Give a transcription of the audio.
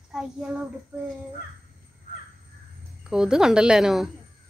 കയ്യുള്ള ഉടുപ്പ്. കൊതു കണ്ടല്ലേനോ?